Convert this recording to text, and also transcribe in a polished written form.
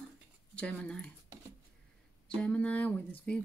Gemini. Gemini with this